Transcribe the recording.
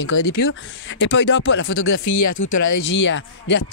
Ancora di più. E poi dopo la fotografia, tutta la regia, gli attori.